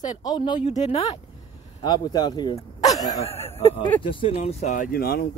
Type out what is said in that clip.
Said, oh, no, you did not. I was out here just sitting on the side. You know, I don't.